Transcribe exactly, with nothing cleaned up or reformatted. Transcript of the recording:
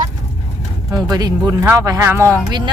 หมู่ไปดินบุญเฮาไปหาหมอวิน.